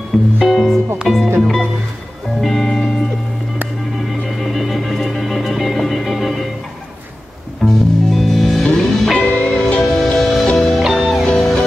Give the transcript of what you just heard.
C'est pour toi, c'est cadeau.